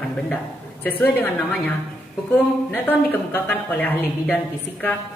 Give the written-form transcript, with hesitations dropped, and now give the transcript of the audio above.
Benda. Sesuai dengan namanya, hukum Newton dikemukakan oleh ahli bidang fisika.